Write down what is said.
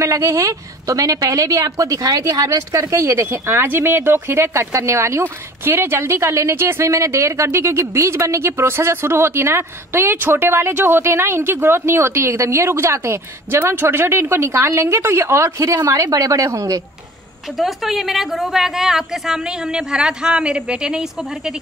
में लगे हैं। तो मैंने पहले भी आपको दिखाई थी हार्वेस्ट करके। ये देखें, आज ही मैं ये दो खीरे कट करने वाली हूँ। खीरे जल्दी कर लेने चाहिए, इसमें मैंने देर कर दी क्योंकि बीज बनने की प्रोसेस शुरू होती है ना, तो ये छोटे वाले जो होते हैं ना, इनकी ग्रोथ नहीं होती एकदम, ये रुक जाते हैं। जब हम छोटे छोटे इनको निकाल लेंगे तो ये और खीरे हमारे बड़े बड़े होंगे। तो दोस्तों ये मेरा ग्रो बैग है, आपके सामने ही हमने भरा था, मेरे बेटे ने इसको भर के।